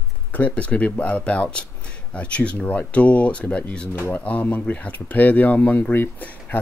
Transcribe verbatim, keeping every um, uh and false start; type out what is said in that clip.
Clip. It's gonna be about uh, choosing the right door. It's gonna be about using the right ironmongery, how to prepare the ironmongery, how